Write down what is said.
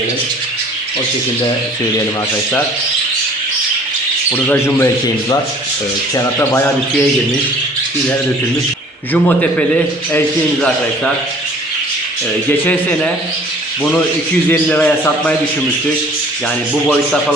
O şekilde söyleyelim arkadaşlar. Burada da jumbo erkeğimiz var. Kerata bayağı bir tüye girmiş. Tüyler dökülmüş. Jumbo tepeli erkeğimiz arkadaşlar. Geçen sene bunu 250 liraya satmayı düşünmüştük. Yani bu boyutta falan.